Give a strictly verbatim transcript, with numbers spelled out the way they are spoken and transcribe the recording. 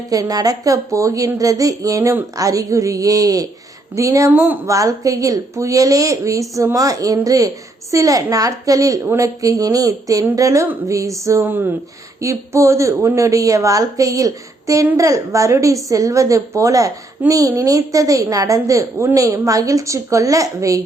நடக்கப் போகின்றது எனும் அறிகுறியே. தினமும் வாழ்க்கையில் புயலே வீசுமா என்று சில நாட்களில் உனக்கு இனி தென்றலும் வீசும். இப்போது உன்னுடைய வாழ்க்கையில் தென்றல் வருடி செல்வது போல நீ நினைத்ததை நடந்து உன்னை மகிழ்ச்சி கொள்ள வை.